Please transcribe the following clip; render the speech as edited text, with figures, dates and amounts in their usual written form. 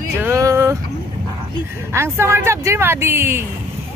Jo. Angsong arjapji ma di.